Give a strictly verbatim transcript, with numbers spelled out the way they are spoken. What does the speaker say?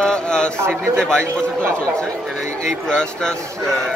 সিডনিতে বাইশ বছর ধরে চলছে। এই এই প্রয়াসটা।